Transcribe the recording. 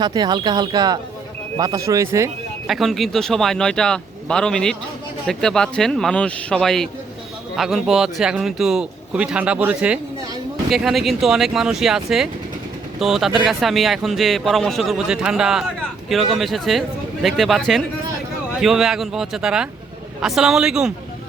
সাথে হালকা হালকা বাতাস রয়েছে। এখন কিন্তু সময় 9টা 12 মিনিট। দেখতে পাচ্ছেন মানুষ সবাই আগুন পোহাচ্ছে। এখন কিন্তু খুবই ঠান্ডা পড়েছে। এখানে কিন্তু অনেক মানুষই আছে, তো তাদের কাছে আমি এখন যে পরামর্শ করব যে ঠান্ডা কীরকম এসেছে। দেখতে পাচ্ছেন কীভাবে আগুন পোহাচ্ছে তারা। আসসালামু আলাইকুম।